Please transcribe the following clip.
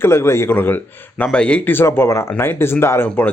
இருக்கிற இயக்குநர்கள் நம்ம 80ஸ்லாம் போக வேணாம், 90s தான் ஆரம்பிப்போம்னு.